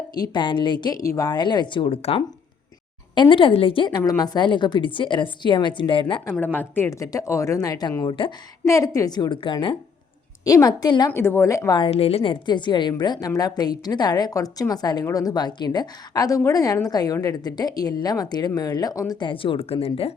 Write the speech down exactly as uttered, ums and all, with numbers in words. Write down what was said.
ഈ പാനിലേക്ക് ഈ വാഴയില വെച്ച് കൊടുക്കാം. എന്നിട്ട് അതിലേക്ക് നമ്മൾ മസാലയൊക്കെ പിടിച്ച് റെസ്റ്റ് ചെയ്യാൻ വെച്ചിട്ടുണ്ടായിരുന്ന നമ്മുടെ മത്തി എടുത്തിട്ട് ഓരോന്നായിട്ട് അങ്ങോട്ട് നിരത്തി വെച്ച് കൊടുക്കുകയാണ്. ഈ മത്തിയെല്ലാം ഇതുപോലെ വാഴയിലയിൽ നിരത്തി വെച്ച് കഴിയുമ്പോൾ നമ്മൾ ആ പ്ലേറ്റിന് താഴെ കുറച്ച് മസാലയും കൂടെ ഒന്ന് ബാക്കിയുണ്ട്. അതും കൂടെ ഞാനൊന്ന് കൈ കൊണ്ട് എടുത്തിട്ട് എല്ലാ മത്തിയുടെ മുകളിൽ ഒന്ന് തേച്ച് കൊടുക്കുന്നുണ്ട്.